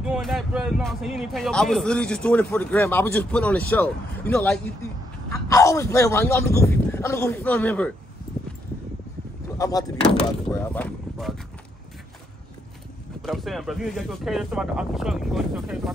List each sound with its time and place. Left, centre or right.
0.0 s a man's voice: centre
9.6 s speech: centre
13.2 s a man's voice: centre